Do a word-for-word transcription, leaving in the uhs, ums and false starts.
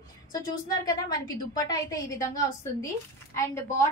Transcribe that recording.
So చూస్తున్నారు కదా, మనకి దుప్పటా అయితే ఈ విధంగా వస్తుంది. And border.